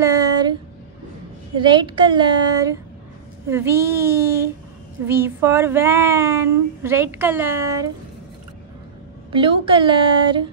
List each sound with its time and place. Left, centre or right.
0.0 s a sound: centre
1.6 s speech: centre
9.3 s speech: centre